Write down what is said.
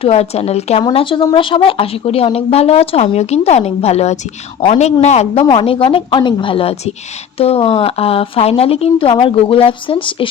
To our channel. কেমন আছো তোমরা সবাই? আশা করি অনেক ভালো আছো। আমিও কিন্তু অনেক ভালো আছি, অনেক না একদম অনেক অনেক অনেক ভালো আছি। তো ফাইনালি কিন্তু আমার গুগল অ্যাডসেন্স।